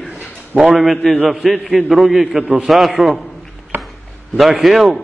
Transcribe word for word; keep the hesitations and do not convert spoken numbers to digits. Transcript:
Молиме Те за всички други, като Сашо Дахил.